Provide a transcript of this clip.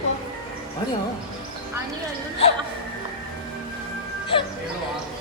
아니야. 아니야, 윤우야. 일로 와.